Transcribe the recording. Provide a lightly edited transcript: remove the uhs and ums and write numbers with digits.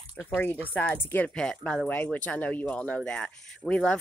before you decide to get a pet, by the way, which I know you all know that. We love